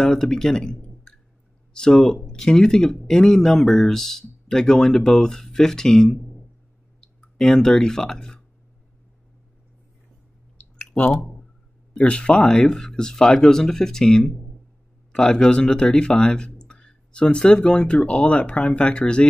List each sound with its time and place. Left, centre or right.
0.0 s speech: centre
11.9 s speech: left